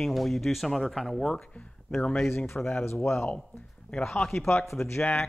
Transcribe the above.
While you do some other kind of work. They're amazing for that as well. I got a hockey puck for the jack.